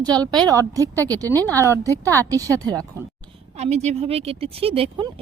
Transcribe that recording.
জলপাইয়ের অর্ধেকটা কেটে নিন আর অর্ধেকটা আটির সাথে রাখুন। আমি যেভাবে কেটেছি দেখুন।